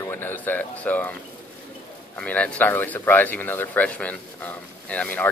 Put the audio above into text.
Everyone knows that. So, I mean, it's not really a surprise, even though they're freshmen. And I mean, our